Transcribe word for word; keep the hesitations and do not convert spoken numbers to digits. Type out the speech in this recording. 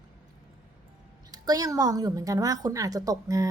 ก็ยังมองอยู่เหมือนกันว่าคุณอาจจะตกงาน